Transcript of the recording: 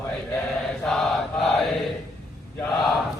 ให้แก่ชาติไทย ยาม